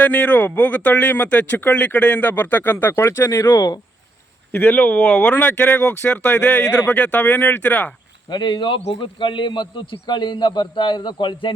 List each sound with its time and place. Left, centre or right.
0.0 s a man's voice: centre
3.5 s speech: left
4.5 s a man's voice: left
8.3 s a man's voice: left